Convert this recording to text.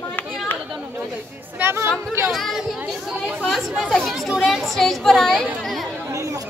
Ma'am हम क्यों? First और second student stage पर आए।